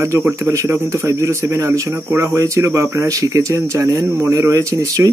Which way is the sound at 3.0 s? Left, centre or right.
Right.